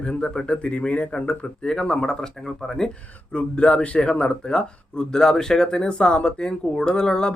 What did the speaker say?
ബന്ധപ്പെട്ട് തിരുമേനിയെ കണ്ട് പ്രത്യേകം നമ്മുടെ പ്രശ്നങ്ങൾ പറഞ്ഞ് രുദ്രാഭിഷേകം നടത്തുക. രുദ്രാഭിഷേകത്തിന് സാമ്പത്തികം കൂടുതലുള്ള